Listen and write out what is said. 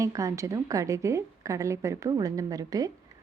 காஞ்சதும் கடுகு, கடலைப்பருப்பு, உளுந்தம்பருப்பு.